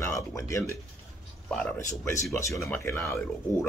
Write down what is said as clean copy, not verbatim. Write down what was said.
Nada, ¿tú me entiendes? Para resolver situaciones más que nada de locura.